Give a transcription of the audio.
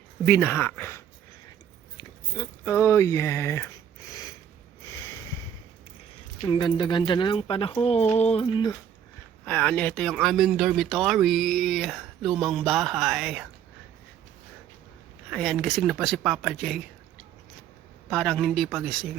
Binaha. Oh yeah. Ang ganda-ganda na ng panahon. Ayan, ito yung aming dormitory. Lumang bahay. Ayan, gising na pa si Papa J. Parang hindi pa gising.